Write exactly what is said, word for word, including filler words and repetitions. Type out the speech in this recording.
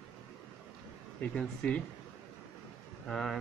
You can see uh,